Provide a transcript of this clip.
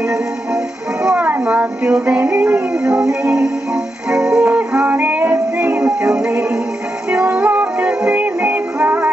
Why must you be mean to me? Honey, it seems to me you love to see me cry.